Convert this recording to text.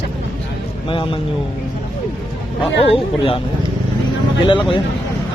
Mayaman yung... Ah, oo, Koreano yan. Kilala ko yan.